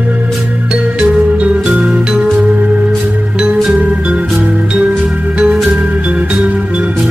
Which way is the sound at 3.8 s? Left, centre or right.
Right.